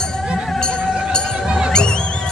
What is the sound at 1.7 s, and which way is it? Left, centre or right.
Music, left.